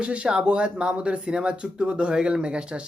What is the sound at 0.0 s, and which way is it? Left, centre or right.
Speech, right.